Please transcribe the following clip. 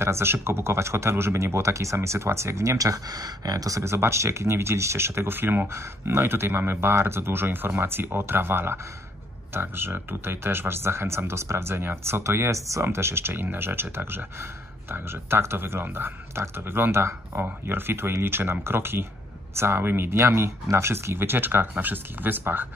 Teraz za szybko bukować hotelu, żeby nie było takiej samej sytuacji jak w Niemczech. To sobie zobaczcie, jak nie widzieliście jeszcze tego filmu. No i tutaj mamy bardzo dużo informacji o Travala. Także tutaj też Was zachęcam do sprawdzenia, co to jest. Są też jeszcze inne rzeczy, także tak to wygląda. Tak to wygląda. O, Your Fitway liczy nam kroki całymi dniami na wszystkich wycieczkach, na wszystkich wyspach.